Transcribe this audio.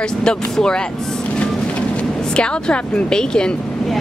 The florets. Scallops wrapped in bacon.